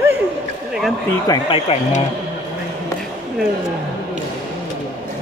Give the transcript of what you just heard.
ไม่งั้นตีแกว่งไปแกว่งมา